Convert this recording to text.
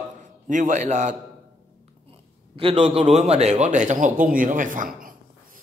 Như vậy là cái đôi câu đối mà để bác để trong hậu cung thì nó phải phẳng.